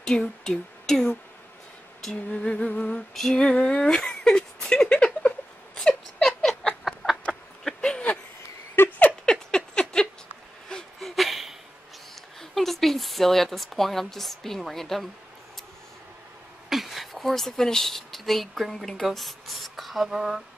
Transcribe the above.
Do, do, do. Do, do. I'm just being silly at this point. I'm just being random. Of course, I finished the Grim Grinning Ghosts cover.